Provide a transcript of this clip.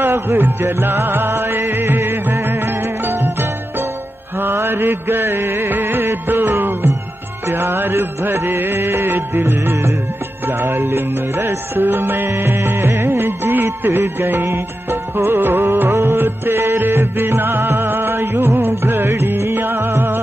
जलाए हैं। हार गए दो प्यार भरे दिल, जालिम रस में जीत गई। हो तेरे बिना यूं घड़ियां।